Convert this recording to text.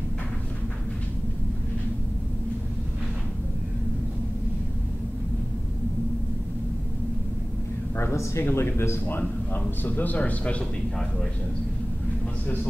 All right, let's take a look at this one. So those are our specialty calculations. Let's just